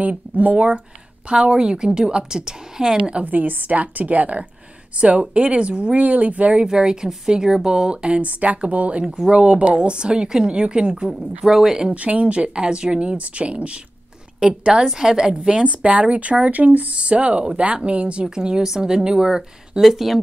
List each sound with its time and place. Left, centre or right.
0.1 s speech: right
1.3 s a woman's voice: right
3.3 s a woman's voice: right
6.6 s a woman's voice: centre; by 9.0 s right
9.0 s a woman's voice: centre
11.1 s speech: centre
11.9 s a woman's voice: right
14.9 s speech: centre
15.3 s speech: right
18.3 s a woman's voice: centre
19.8 s speech: centre